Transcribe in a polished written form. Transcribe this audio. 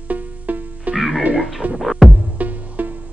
Do you know what time?